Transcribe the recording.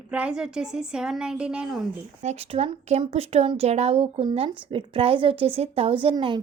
Price వచ్చేసి 799 only. Next one కెంపు stone jadau కుందన్స్. వీటి ప్రైస్ వచ్చేసి 1090.